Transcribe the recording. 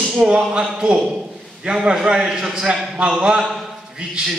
Слово «АТО». Я вважаю, що це мала вітчизняна.